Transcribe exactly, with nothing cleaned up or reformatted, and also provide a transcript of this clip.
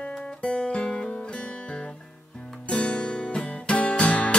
(no speech)